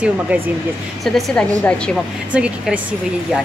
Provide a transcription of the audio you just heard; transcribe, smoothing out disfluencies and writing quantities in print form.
Магазин есть. Все, до свидания, удачи вам. Смотри, какие красивые ящики.